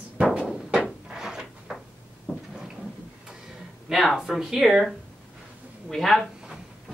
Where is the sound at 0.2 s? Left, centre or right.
Centre.